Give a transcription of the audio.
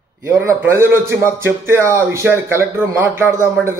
ఎవరైనా ప్రజలు వచ్చి మాకు చెప్తే ఆ విషయాన్ని కలెక్టర్ మాట్లాడదామంటే.